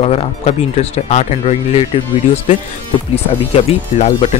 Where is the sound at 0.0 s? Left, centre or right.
Centre.